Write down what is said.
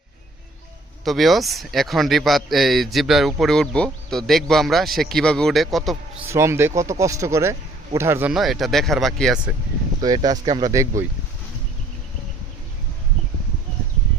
তো বিয়স, এখন রিফাত এই জিব্রার উপরে উঠবো, তো দেখবো আমরা সে কিভাবে উঠে, কত শ্রম দেয়, কত কষ্ট করে ওঠার জন্য, এটা দেখার বাকি আছে। তো এটা আজকে আমরা দেখবই।